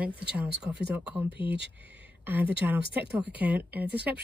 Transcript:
Link to the channel's ko-fi.com page and the channel's TikTok account in the description.